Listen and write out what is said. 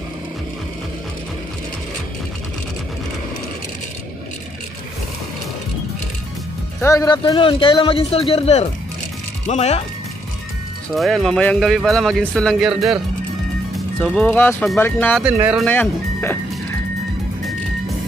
Sir, good afternoon. Kailan mag-install girder? Mamaya? So ayan, mamayang gabi pala mag-install ng girder. So bukas, pagbalik natin, meron na yan.